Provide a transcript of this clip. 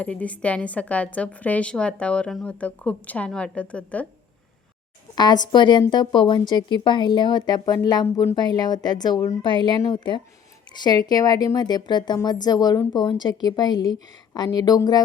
दिसते आणि सकाळचं फ्रेश वातावरण होतं, खूप छान वाटत होतं. आजपर्यंत पवनचक्की पाहिल्या होत्या, पण लांबून पाहिल्या होत्या, जवळून पाहिल्या नव्हत्या. शेळकेवाडीमध्ये प्रथमच जवळून पवनचक्की पाहिली आणि डोंगरा.